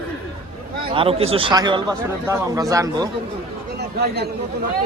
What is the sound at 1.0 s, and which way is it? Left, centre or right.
A man's voice, centre.